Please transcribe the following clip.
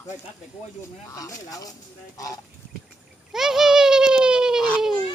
เคยตัดแต่กลัวอยู่มันนั้นตัดไม่แล้ว